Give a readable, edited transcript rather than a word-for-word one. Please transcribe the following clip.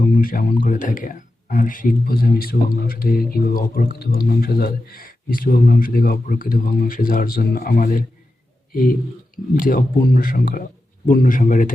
ভগ্নাংশ এমন করে থাকে। আর শিখবো যে মিশ্র ভগ্নাংশ থেকে কীভাবে অপ্রকৃত ভগ্নাংশে যাওয়া যায়। মিশ্র ভগ্নাংশ থেকে অপ্রকৃত ভগ্নাংশে যাওয়ার জন্য আমাদের এই যে অপূর্ণ সংখ্যা পূর্ণ সংখ্যাটি।